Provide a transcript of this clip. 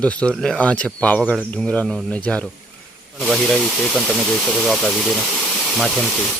દોસ્તો, આ છે પાવાગઢ ડુંગરાનો નજારો પણ વહી રહ્યું છે, એ પણ તમે જોઈ શકો છો આપણા વિડીયોના માધ્યમથી.